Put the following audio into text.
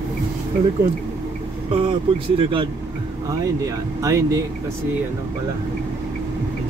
Sa likod. Pag sinagad. Ay, hindi. Ay, hindi. Kasi ano pala.